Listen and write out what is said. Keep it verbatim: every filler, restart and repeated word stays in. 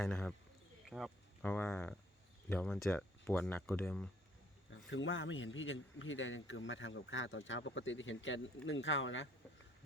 นะครับ ครับ เพราะว่าเดี๋ยวมันจะปวดหนักกว่าเดิม ถึงว่าไม่เห็นพี่ยังพี่แดงยังเกิมมาทำกับข้าวตอนเช้าปกติที่เห็นแกนึ่งข้าวนะ